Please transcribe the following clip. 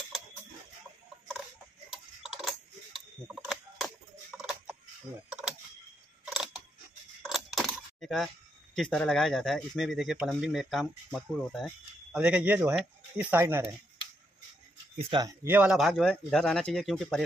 का किस तरह लगाया जाता है, इसमें भी देखिए प्लम्बिंग में एक काम महत्वपूर्ण होता है। अब देखिए ये जो है इस साइड ना रहे, इसका ये वाला भाग जो है इधर रहना चाहिए, क्योंकि।